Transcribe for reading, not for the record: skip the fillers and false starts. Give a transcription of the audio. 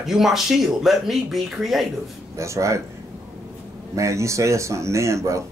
You my shield. Let me be creative. That's right. Man, you said something then, bro.